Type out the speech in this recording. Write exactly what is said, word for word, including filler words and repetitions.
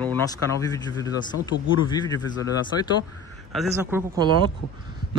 O nosso canal vive de visualização, o Toguro vive de visualização, então às vezes a cor que eu coloco